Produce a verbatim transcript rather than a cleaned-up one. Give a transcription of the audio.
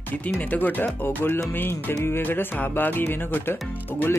ඉතින් එතකොට ඕගොල්ලෝ මේ ඉන්ටර්විව් එකට සහභාගී වෙනකොට ඔයගොල්ලෝ.